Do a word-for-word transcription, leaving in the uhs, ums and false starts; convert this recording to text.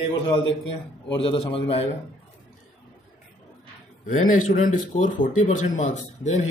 एक और सवाल देखते हैं और ज़्यादा समझ में आएगा। When a student score forty percent marks then.